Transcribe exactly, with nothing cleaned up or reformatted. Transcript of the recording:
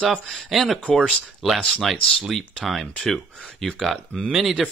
Stuff, and of course, last night's sleep time too. You've got many different